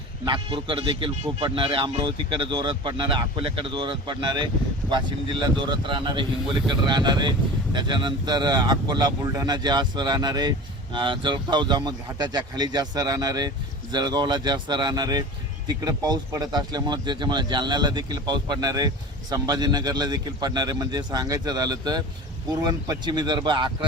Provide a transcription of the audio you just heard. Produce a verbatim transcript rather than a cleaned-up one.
नागपूरकडे देखील खूप पडणार आहे, अमरावतीकडे जोरात पडणार आहे, अकोल्याकडे जोरात पडणार आहे, वाशिम जिल्हा जोरात राहणार आहे, हिंगोलीकडे राहणार आहे. त्याच्यानंतर अकोला, बुलढाणा जास्त राहणार आहे, अं, जळगाव जामोद घाटाच्या खाली जास्त राहणार आहे, जळगावला जास्त राहणार आहे. तिकडं पाऊस पडत असल्यामुळं त्याच्यामुळे जालन्याला देखील पाऊस पडणार आहे, संभाजीनगरला देखील पडणार आहे. म्हणजे सांगायचं झालं तर पूर्व आणि पश्चिम विदर्भ अकरा.